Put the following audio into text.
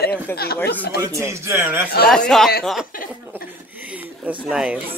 Him because he works. Just want to tease Jam, that's all. That's all. That's nice.